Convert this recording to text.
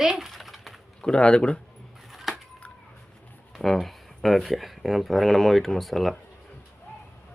கூட அது கூட. ஆ ஓகே, பாருங்கள் நம்ம வீட்டு மசாலா.